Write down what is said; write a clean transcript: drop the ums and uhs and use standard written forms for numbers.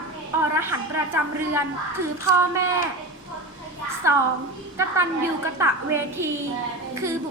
อรหันต์ประจำเรือนคือพ่อแม่ 2. กตัญญูกตเวที คือบุ